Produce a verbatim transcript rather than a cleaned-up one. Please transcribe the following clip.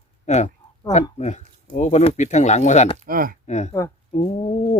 เออคันเออโอ้เพิ่นมาปิดทางหลังว่าซั่น เออ เออโอ้